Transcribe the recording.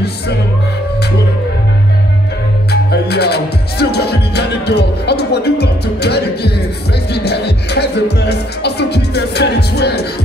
You son of what? Hey yo, still repping the underdog. I'm the one you love to bet again. Legs getting heavy, heads a mess. I still keep that steady trend.